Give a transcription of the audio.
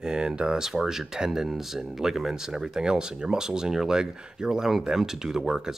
And as far as your tendons and ligaments and everything else and your muscles in your leg, you're allowing them to do the work as